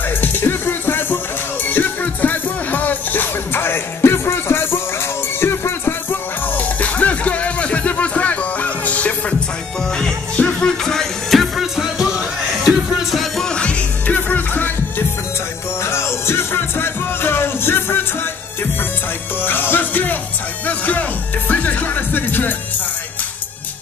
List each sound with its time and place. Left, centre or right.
0.2 s music: left
6.5 s music: left; by 13.5 s centre
13.5 s music: centre
15.8 s music: left
19.4 s music: left